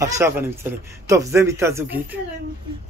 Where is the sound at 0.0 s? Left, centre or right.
Centre.